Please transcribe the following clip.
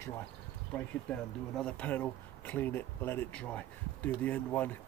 Dry. Break it down, do another panel, clean it, let it dry. Do the end one,